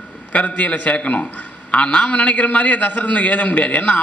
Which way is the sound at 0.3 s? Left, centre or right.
Left.